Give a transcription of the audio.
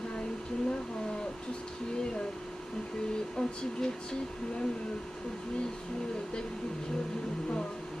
Une teneur en tout ce qui est antibiotiques ou même produits issus d'agriculture, enfin,